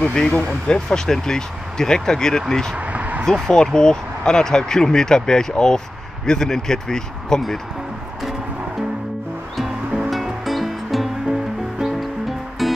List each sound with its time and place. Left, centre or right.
0.0 s speech: centre
2.8 s a sound: right
3.3 s speech: centre
10.0 s music: centre